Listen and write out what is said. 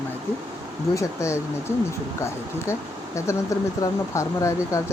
माहिती घेऊ शकता. या योजनेची निशुल्क आहे. ठीक आहे. त्याच्यानंतर मित्रांनो, फार्मर ID कार्डच्या.